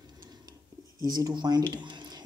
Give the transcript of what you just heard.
Easy to find it.